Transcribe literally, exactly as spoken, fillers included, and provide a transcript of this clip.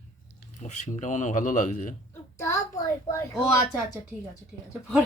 ওর সিমটা মনে হয় ভালো লাগছে। ও আচ্ছা আচ্ছা, ঠিক আছে ঠিক আছে, পরে।